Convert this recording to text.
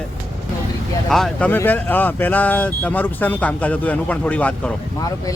હા, તમે પહેલાં તમારું શાનું કામકાજ હતું એનું પણ થોડી વાત કરો. મારું.